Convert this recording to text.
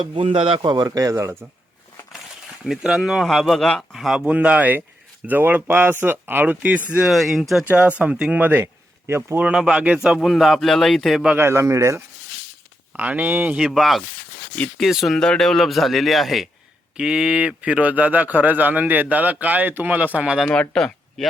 बुंदा दाखवा बरं का या झाडाचा. मित्रांनो, हा बघा, हा बुंदा आहे. जवळपास 38 इंचाच्या समथिंगमध्ये या पूर्ण बागेचा बुंदा आपल्याला इथे बघायला मिळेल. आणि ही बाग इतकी सुंदर डेव्हलप झालेली आहे की फिरोजदादा खरंच आनंदी आहेत. दादा, काय तुम्हाला समाधान वाटतं या?